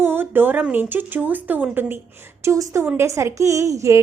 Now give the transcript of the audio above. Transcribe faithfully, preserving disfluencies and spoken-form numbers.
దూరం నుంచి చూస్తూ ఉంటుంది. చూస్తూ ఉండేసరికి.